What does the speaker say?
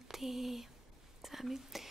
Sabe?